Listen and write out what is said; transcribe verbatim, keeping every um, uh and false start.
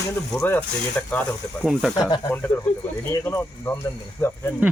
কিন্তু বোঝা যাচ্ছে যে এটা কার হতে পারে, কোনটা কার? কোনটা কার হতে পারে, এ নিয়ে কোনো দ্বন্দ্ব নেই, দরকার নেই।